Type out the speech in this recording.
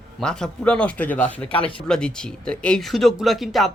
মাথা পুরো নষ্ট হয়ে যাবে আসলে কালেকশনগুলো দিচ্ছি। তো এই সুযোগগুলো কিন্তু।